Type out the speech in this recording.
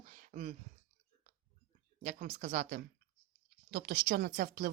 Як вам сказати, тобто, що на це впливає?